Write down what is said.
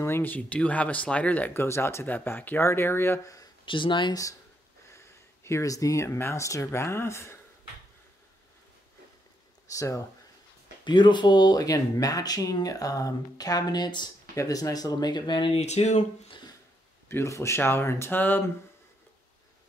You do have a slider that goes out to that backyard area, which is nice. Here is the master bath. So beautiful, again, matching cabinets. You have this nice little makeup vanity too. Beautiful shower and tub.